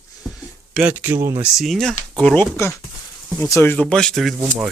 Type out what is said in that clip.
5 кіло насіння, коробка. Ну, це ось, бачите, від бумаги.